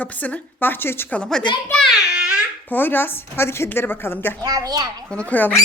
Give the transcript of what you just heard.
Kapısını. Bahçeye çıkalım hadi. Poyraz hadi kedilere bakalım gel. Bunu koyalım.